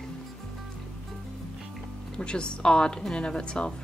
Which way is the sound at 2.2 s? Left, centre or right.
Centre.